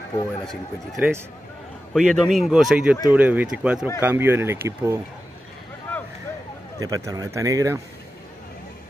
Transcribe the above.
De la 53. Hoy es domingo 6 de octubre de 2024, cambio en el equipo de Pantaloneta Negra.